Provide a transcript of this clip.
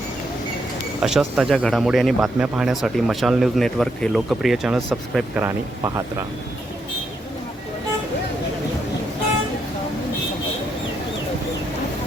अशाच ताज्या घडामोडी आणि बातम्या पाहण्यासाठी मशाल न्यूज नेटवर्क हे लोकप्रिय चॅनल सबस्क्राईब करा आणि पाहत राहा.